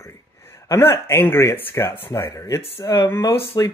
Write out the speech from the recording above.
I'm not angry at Scott Snyder. It's mostly